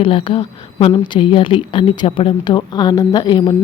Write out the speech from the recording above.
ఇలాగా మనం చెయ్యాలి అని చెప్పడంతో ఆనంద ఏమన్నా.